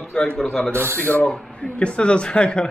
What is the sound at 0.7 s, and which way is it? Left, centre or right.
Speech, right.